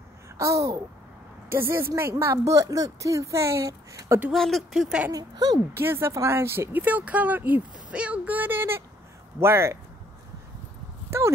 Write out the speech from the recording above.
Oh, does this make my butt look too fat? Or do I look too fat in it? Who gives a flying shit? You feel color? You feel good in it? Wear it. Don't.